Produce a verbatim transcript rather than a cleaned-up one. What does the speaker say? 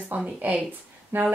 On the eighth. Now.